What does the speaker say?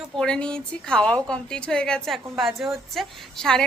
পরে নিয়েছি, খাওয়াও কমপ্লিট হয়ে গেছে। এখন বাজে হচ্ছে সাড়ে